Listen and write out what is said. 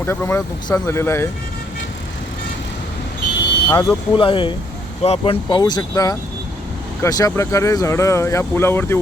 मोठ्या प्रमाणात नुकसान झालेलं आहे. हा जो पूल आहे तो आपण पाहू शकता कशा प्रकारे झाडं या पुलावरती.